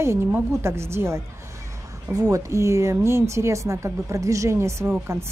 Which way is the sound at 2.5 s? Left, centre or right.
Right.